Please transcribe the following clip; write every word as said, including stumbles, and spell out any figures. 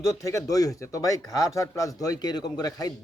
দুধ থেকে দই হয়েছে। তো ভাই ঘাট হাট প্লাস দই কিরকম করে খাই।